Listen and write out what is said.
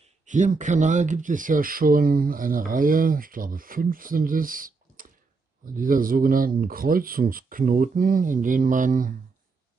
Hier im Kanal gibt es ja schon eine Reihe, ich glaube 5 sind es, dieser sogenannten Kreuzungsknoten, in denen man